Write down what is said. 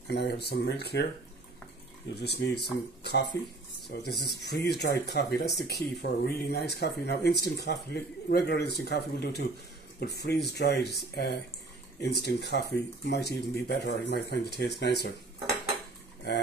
And I have some milk here. You just need some coffee. So this is freeze-dried coffee. That's the key for a really nice coffee. Now instant coffee, regular instant coffee will do too, but freeze-dried instant coffee might even be better. You might find the taste nicer.